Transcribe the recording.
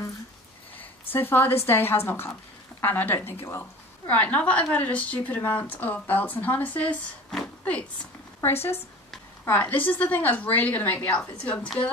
So far this day has not come, and I don't think it will. Right, now that I've added a stupid amount of belts and harnesses, boots, braces. Right, this is the thing that's really going to make the outfits come together.